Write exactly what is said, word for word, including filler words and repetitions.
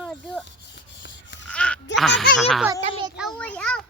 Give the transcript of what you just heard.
જો કાકા, એ તમે તો.